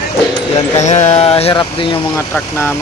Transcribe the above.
Yan, kaya hirap din yung mga truck na.